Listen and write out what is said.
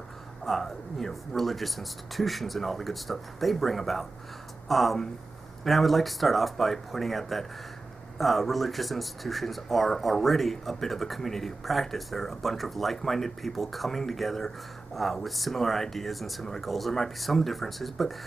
religious institutions and all the good stuff that they bring about. And I would like to start off by pointing out that religious institutions are already a bit of a community of practice. They're a bunch of like-minded people coming together with similar ideas and similar goals. There might be some differences, but